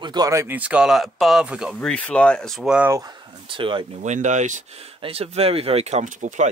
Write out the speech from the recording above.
We've got an opening skylight above, we've got a roof light as well, and two opening windows, and it's a very, very comfortable place.